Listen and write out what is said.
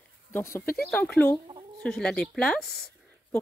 Dans son petit enclos. Je la déplace pour